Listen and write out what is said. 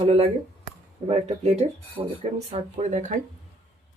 ভালো লাগে। এবার একটা প্লেটে তোমাদেরকে আমি সার্ভ করে দেখাই।